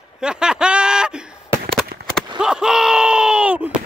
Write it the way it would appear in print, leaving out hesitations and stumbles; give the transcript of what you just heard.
Oh!